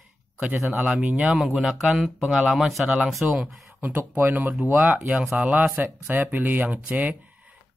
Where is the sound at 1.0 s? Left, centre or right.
Right.